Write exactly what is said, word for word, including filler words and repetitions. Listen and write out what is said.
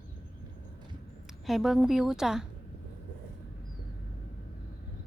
ให้เบิ่งวิวจ้ะ